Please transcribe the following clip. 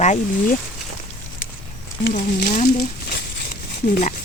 ลายอีหลี ดอกงามเด้ นี่แหละ